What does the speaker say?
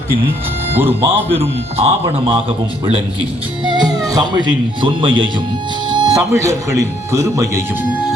ஒரு மாபெரும் ஆவணமாகவும் விளங்கி தமிழின் தொன்மையையும் தமிழர்களின் பெருமையையும்.